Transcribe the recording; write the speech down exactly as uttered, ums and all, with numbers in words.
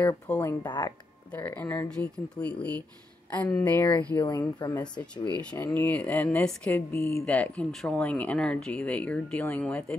They're pulling back their energy completely, and they're healing from a situation. You, and this could be that controlling energy that you're dealing with. It